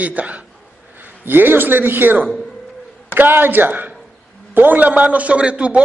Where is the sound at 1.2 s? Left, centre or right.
Right.